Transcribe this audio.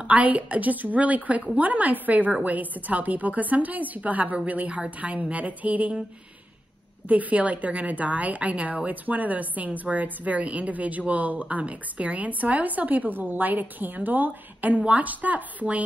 I just really quick, one of my favorite ways to tell people, because sometimes people have a really hard time meditating. They feel like they're going to die. I know it's one of those things where it's very individual experience. So I always tell people to light a candle and watch that flame.